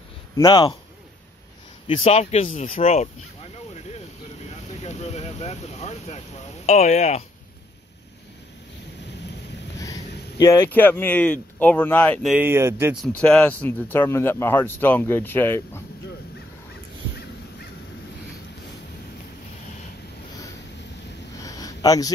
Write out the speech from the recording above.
No. The esophagus is the throat. I know what it is, but I mean, I think I'd rather have that than a heart attack problem. Oh, yeah. Yeah, they kept me overnight, and they did some tests and determined that my heart's still in good shape. Good. I can see.